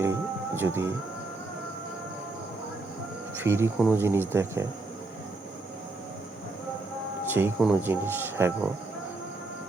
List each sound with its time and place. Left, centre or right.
0.0 s music: centre
3.3 s speech: centre
7.3 s speech: centre